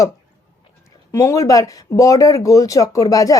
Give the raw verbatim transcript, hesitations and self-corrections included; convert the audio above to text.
মঙ্গলবার বর্ডার গোল চক্কর বাজার।